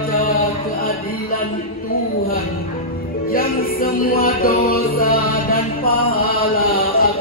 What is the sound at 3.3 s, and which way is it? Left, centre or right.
Music, left.